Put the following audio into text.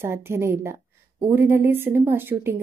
ಸಾಧ್ಯನೇ ಇಲ್ಲ. ಊರಿನಲ್ಲಿ ಸಿನಿಮಾ ಶೂಟಿಂಗ್.